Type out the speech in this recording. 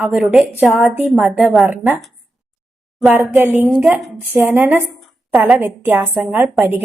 അവരുടെ ജാതി, മത, വർണ്ണ, വർഗ, ലിംഗ, ജനന സ്ഥല വ്യത്യാസങ്ങൾ.